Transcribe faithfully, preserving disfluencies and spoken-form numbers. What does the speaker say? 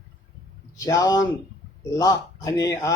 John Law అనే.